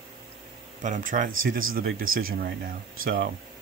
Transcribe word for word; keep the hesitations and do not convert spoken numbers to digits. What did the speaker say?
But I'm trying to see, this is the big decision right now. So.